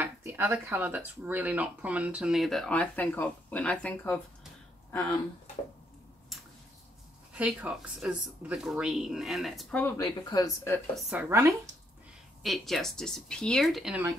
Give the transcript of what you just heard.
The other colour that's really not prominent in there that I think of when I think of peacocks is the green, and that's probably because it was so runny. It just disappeared in amongst.